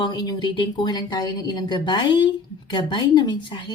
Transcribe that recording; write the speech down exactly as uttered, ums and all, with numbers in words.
Ang inyong reading, kuha lang tayo ng ilang gabay, gabay na mensahe.